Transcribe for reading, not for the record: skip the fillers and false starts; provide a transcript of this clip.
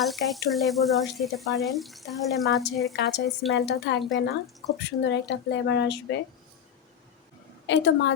হালকা একটু লেবুর রস দিতে পারেন, তাহলে মাছের কাঁচা স্মেলটা থাকবে না, খুব সুন্দর একটা ফ্লেভার আসবে। এই তো মাছ।